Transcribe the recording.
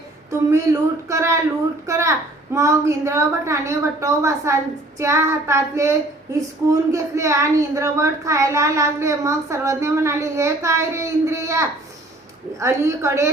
तुम्ही लूट करा, लूट करा. मग इंद्रभटाने भट्टोबासांच्या हातातले हिसकून घेतले आणि इंद्रभट खायला लागले. मग सर्वज्ञ म्हणाले, हे काय रे इंद्रिया, अलीकडे.